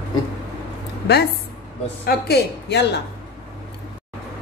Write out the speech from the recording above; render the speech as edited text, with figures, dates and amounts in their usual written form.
بس. بس. Okay، يلا.